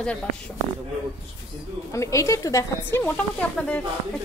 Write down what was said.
500। আমি এইটা একটু দেখাচ্ছি, মোটামুটি আপনাদের।